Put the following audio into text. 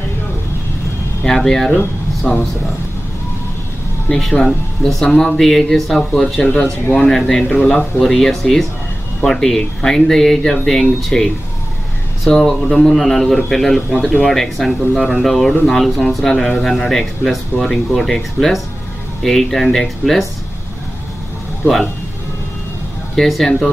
56 సంవత్సరాలు. Next one, the sum of the ages of 4 childrens born at the interval of 4 years is 48. Find the age of the young child. So ఒక కుటుంబంలో నలుగురు పిల్లలు, మొదటివాడు X అనుకుందాం, రెండో వాడు 4 సంవత్సరాల వ్యవధానాడు X plus 4, ఇంకోటి x plus 8 and x plus 12 చేసి ఎంత?